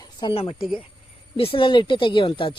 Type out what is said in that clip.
ಸಣ್ಣ ಮಟ್ಟಿಗೆ ಬಿಸಿಲಲ್ಲಿಟ್ಟು ತೆಗೆಯುವಂಥದ್ದು.